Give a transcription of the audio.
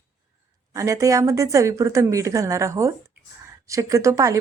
आणि आता यामध्ये चवीपुरतं मीठ घालणार आहोत. शक्यतो पाले.